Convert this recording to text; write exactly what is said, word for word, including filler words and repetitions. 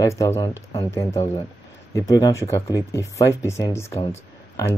five thousand and ten thousand. The program should calculate a five percent discount and